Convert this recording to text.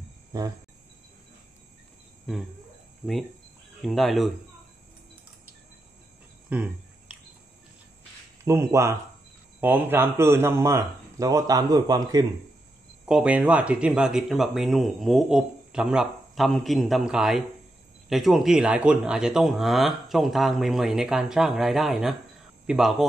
นะ นี่กินได้เลย นุ่มกว่า หอมสามเกลอนำมาแล้วก็ตามด้วยความเค็ม ก็เป็นว่าเสร็จสิ้นภารกิจสำหรับเมนูหมูอบสำหรับทำกินทำขาย ในช่วงที่หลายคนอาจจะต้องหาช่องทางใหม่ๆในการสร้างรายได้นะพี่บ่าวก็